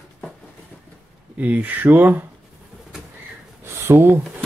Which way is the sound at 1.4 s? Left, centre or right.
Right.